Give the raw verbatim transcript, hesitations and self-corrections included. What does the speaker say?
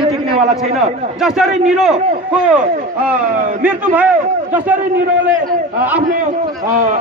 टिक्नेवाला छैन। जसरी निरोको मृत्यु भयो, जसरी निरोले आफ्नो।